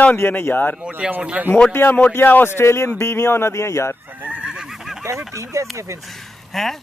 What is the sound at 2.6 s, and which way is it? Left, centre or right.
Speech, left.